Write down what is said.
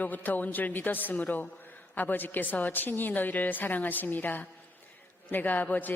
로부터 온 줄 믿었으므로 아버지께서 친히 너희를 사랑하심이라. 내가 아버지.